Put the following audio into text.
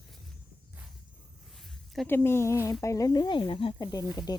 ก็จะมีไปเรื่อยๆนะคะกระเด็นกระเด็น